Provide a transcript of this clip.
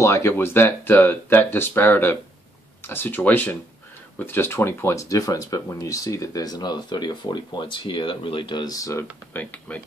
Like it was that disparate a situation with just 20 points difference, but when you see that there's another 30 or 40 points here, that really does make